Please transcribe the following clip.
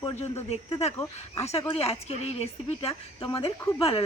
পর্যন্ত দেখতে থাকো। আশা করি আজকের এই রেসিপিটা তোমাদের খুব ভালো।